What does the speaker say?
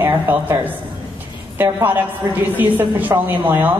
Air Filters. Their products reduce use of petroleum oil.